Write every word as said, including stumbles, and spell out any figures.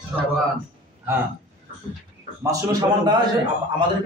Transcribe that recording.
সাবান। হ্যাঁ, মাশরুমের সাবানটা আমাদের।